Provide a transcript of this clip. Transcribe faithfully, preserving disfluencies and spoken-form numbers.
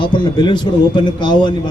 లోపల బెలూన్స్ కూడా ఓపెన్ కావు అని.